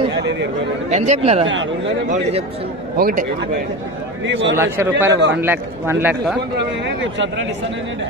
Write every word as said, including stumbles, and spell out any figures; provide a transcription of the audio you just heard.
ఎంత చెప్పినారా? ఒకటే. సో లక్ష రూపాయలు, one lakh, one lakh.